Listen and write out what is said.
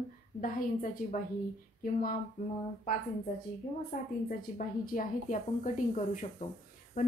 10 इंचाची बाही किंवा 5 इंचाची किंवा 7 इंचाची बाही जी आहे ती आपण कटिंग करू शकतो. पण